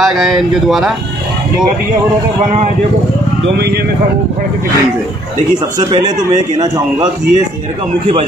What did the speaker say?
गए इनके द्वारा। तो बना है, देखो 2 महीने में सब उखड़ के। देखिए, सबसे पहले तो मैं ये कहना चाहूँगा कि ये शहर का मुख्य बाजार।